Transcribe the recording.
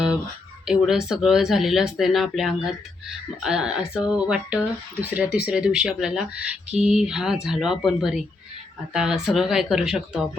एवढं सगळं झालेलं असतं ना आपल्या अंगात, असं वाटतं दुसऱ्या तिसऱ्या दिवशी आपल्याला की हा झालो आपण बरे, आता सगळं काय करू शकतो आपण.